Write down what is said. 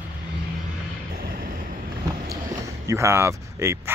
You have a